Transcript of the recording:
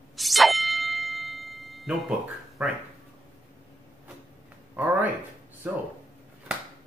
Notebook, right. All right, so.